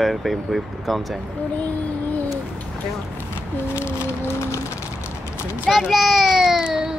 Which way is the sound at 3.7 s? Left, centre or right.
Left.